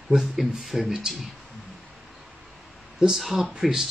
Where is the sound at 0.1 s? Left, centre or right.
Centre.